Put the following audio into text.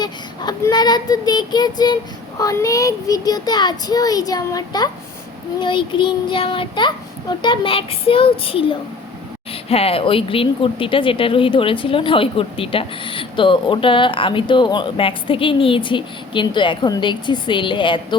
আপনারা তো দেখেছেন অনেক ভিডিওতে আছে ওই জামাটা, ওই গ্রিন জামাটা, ওটা ম্যাক্সেও ছিল। হ্যাঁ, ওই গ্রিন কুর্তিটা যেটা রুহি ধরেছিল না, ওই কুর্তিটা, তো ওটা আমি তো ম্যাক্স থেকেই নিয়েছি, কিন্তু এখন দেখছি সেলে এত।